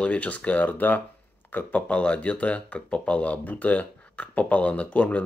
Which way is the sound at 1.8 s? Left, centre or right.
Left.